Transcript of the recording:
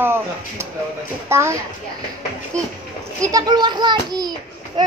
Kita keluar lagi.